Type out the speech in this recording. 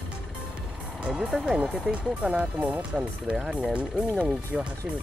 住宅街抜けていこうかなとも思ったんですけど、やはりね、海の道を走る。